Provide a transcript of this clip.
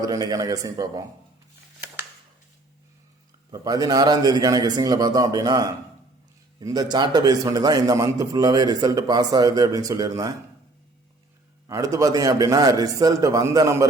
இன்றைக்கான கெஸிங் பார்ப்போம். இப்போ 16ஆம் தேதிக்கான கெஸிங்கில் பார்த்தோம் அப்படின்னா இந்த சார்ட்டை பேஸ் பண்ணி தான் இந்த மந்த் ஃபுல்லாகவே ரிசல்ட் பாஸ் ஆகுது அப்படின்னு சொல்லியிருந்தேன். அடுத்து பார்த்தீங்க அப்படின்னா ரிசல்ட் வந்த நம்பர்.